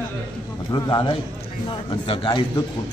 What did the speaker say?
هترد عليا؟ ما انت عايز تدخل.